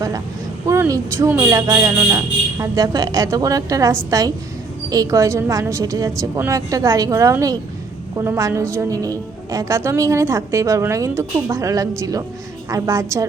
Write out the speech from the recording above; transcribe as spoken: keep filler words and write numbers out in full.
পুরো নিঝুম এলাকা জানো না। আর দেখো এত বড় একটা রাস্তায় এই কয়জন মানুষ হেঁটে যাচ্ছে, কোনো একটা গাড়ি ঘোড়াও নেই, কোনো মানুষজনই নেই। একা তো আমি এখানে থাকতেই পারবো না, কিন্তু খুব ভালো লাগছিল। আর বাচ্চার।